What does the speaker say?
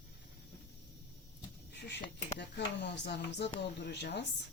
Şu şekilde kavanozlarımıza dolduracağız.